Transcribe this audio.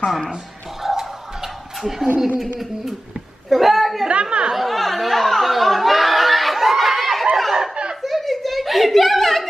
Karma. Grandma. Oh, no, no, no.